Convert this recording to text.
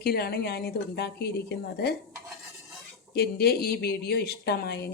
ാണ് ഞാനിത് ഉണ്ടാക്കിയിരിക്കുന്നത്. എന്റെ ഈ വീഡിയോ ഇഷ്ടമായ.